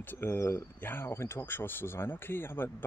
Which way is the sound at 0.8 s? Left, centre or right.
Left.